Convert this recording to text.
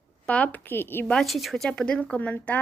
Папки і бачить хоча б один коментар.